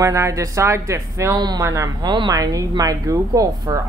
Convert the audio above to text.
When I decide to film when I'm home, I need my Google for